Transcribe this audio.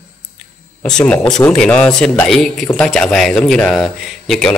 Nó sẽ mổ xuống thì nó sẽ đẩy cái công tắc trả về, giống như là như kiểu là.